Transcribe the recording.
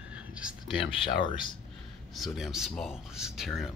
Just the damn showers so damn small. It's tearing up.